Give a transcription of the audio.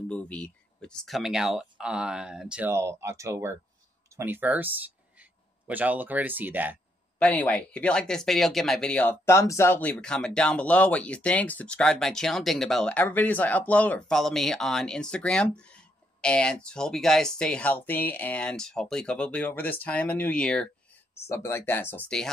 Movie, which is coming out until October 21st, which I'll look forward to see that. But anyway, if you like this video, give my video a thumbs up, leave a comment down below what you think, subscribe to my channel, ding the bell of every videos I upload, or follow me on Instagram. And hope you guys stay healthy, and hopefully COVID will be over this time of New Year, something like that. So stay healthy.